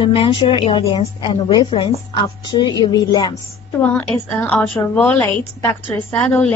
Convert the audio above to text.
To measure irradiance and wavelength of two UV lamps. One is an ultraviolet bactericidal.